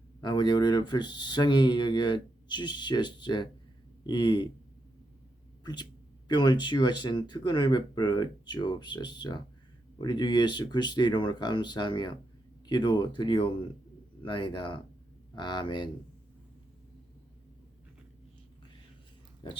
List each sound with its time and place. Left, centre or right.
0.2 s speech: centre
5.6 s speech: centre